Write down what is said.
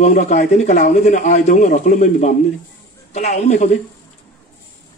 Tuang ravkai tei ni kalau ni tina ai dungc rav kalummei bam ni. Kalau nimei khou de.